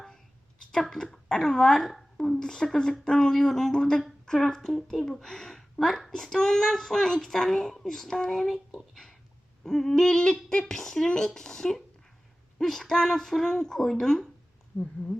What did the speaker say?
Kitaplıklar var. Burada sakızlıktan alıyorum. Burada crafting table var. İşte ondan sonra iki tane, üç tane yemek birlikte pişirmek için üç tane fırın koydum.